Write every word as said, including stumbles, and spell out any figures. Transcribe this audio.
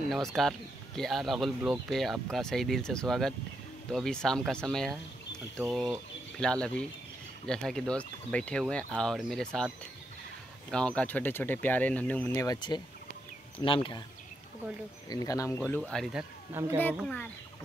नमस्कार, के are Rahul blog पे आपका सही दिल से स्वागत। तो अभी शाम का समय है, तो फ़िलहाल अभी जैसा कि दोस्त बैठे हुए हैं और मेरे साथ गांव का छोटे छोटे प्यारे नन्हे मुन्ने बच्चे, नाम क्या है? गोलू। इनका नाम गोलू और इधर नाम क्या है बाबू? कुमार।